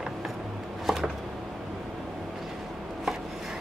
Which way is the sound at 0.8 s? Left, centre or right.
Centre.